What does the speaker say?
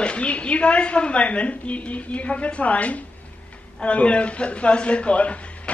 You guys have a moment. You have your time, and I'm going to put the first look on.